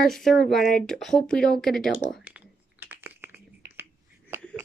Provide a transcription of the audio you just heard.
Our third one. I hope we don't get a double.